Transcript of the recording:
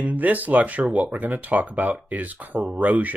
In this lecture, what we're going to talk about is corrosion.